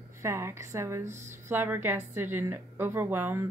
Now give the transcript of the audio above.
Facts. I was flabbergasted and overwhelmed.